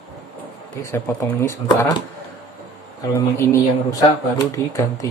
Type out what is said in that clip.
Oke, saya potong ini sementara. Kalau memang ini yang rusak baru diganti.